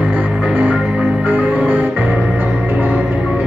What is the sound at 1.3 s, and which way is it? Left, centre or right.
Music, right.